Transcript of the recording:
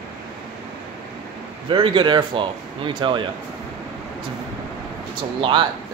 Very good airflow, let me tell you. It's a lot.